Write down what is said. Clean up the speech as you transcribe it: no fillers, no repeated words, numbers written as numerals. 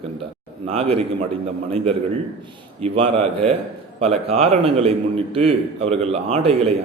நாகரிகம் அடைந்த மனிதர்கள் இவ்வாறாக பல காரணங்களை முன்னிட்டு அவர்கள் ஆடைகளை